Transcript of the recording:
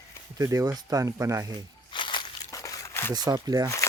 इथे देवस्थान पण आहे. जसं आपल्या.